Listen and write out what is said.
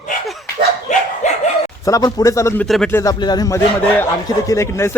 चला, आपण पुढे चालत. मित्र भेटले आपल्याला आणि मध्ये मध्ये आणखी देखील एक.